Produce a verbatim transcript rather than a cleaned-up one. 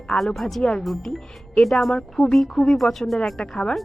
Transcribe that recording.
আলু ভাজি আর রুটি। এটা আমার খুবই খুবই পছন্দের একটা খাবার।